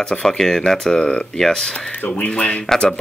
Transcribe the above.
That's a yes. It's a wing wang. That's a.